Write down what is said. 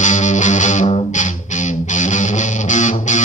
(no speech)